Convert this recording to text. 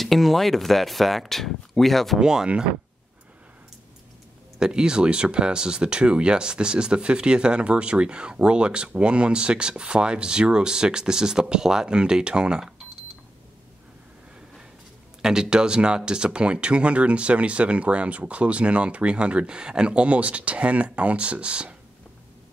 In light of that fact, we have one that easily surpasses the two. Yes, this is the 50th anniversary Rolex 116506. This is the Platinum Daytona. And it does not disappoint. 277 grams, we're closing in on 300, and almost 10 ounces.